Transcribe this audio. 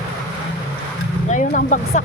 Ngayon ang bagsak.